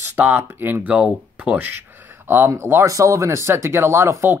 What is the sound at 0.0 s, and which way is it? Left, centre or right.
Speech, right.